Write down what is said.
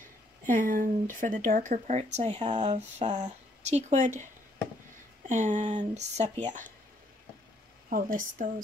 And for the darker parts, I have teakwood and sepia. I'll list those.